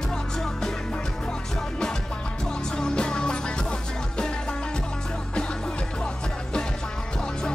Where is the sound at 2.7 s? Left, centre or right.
Centre.